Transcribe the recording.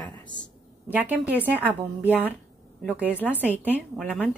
Ya que empiece a bombear lo que es el aceite o la mantequilla.